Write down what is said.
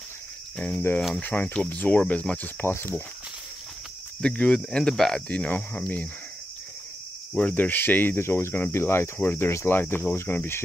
And I'm trying to absorb as much as possible the good and the bad, you know. I mean, where there's shade, there's always going to be light. Where there's light, there's always going to be shade.